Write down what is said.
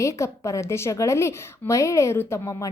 ಅನೇಕ ಪ್ರದೇಶಗಳಲ್ಲಿ ಮಹಿಳೆಯರು ತಮ್ಮ.